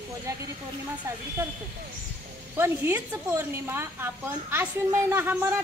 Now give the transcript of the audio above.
कोजागिरी पौर्णिमा साजरी करतो. पण हीच पौर्णिमा आपण आश्विन महिना हा मराठी.